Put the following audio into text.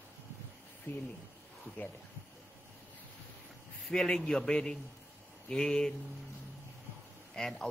Feeling together. Feeling your breathing in and out.